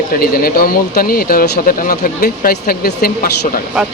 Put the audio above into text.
একটা ডিজাইন, এটাও মুলতানি, এটার সাথে টানা থাকবে, প্রাইস থাকবে সেম 500 টাকা।